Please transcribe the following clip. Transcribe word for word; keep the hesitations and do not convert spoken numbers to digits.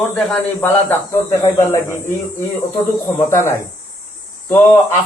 দেখানি বালা doctor দেখাইবার লাগি ই ই অতটুকু ক্ষমতা নাই। তো।